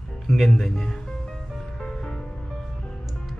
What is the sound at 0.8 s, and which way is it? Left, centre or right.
Music, centre.